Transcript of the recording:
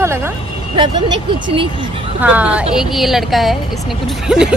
लगा रतन ने कुछ नहीं खाया। हाँ, एक ये लड़का है, इसने कुछ भी नहीं।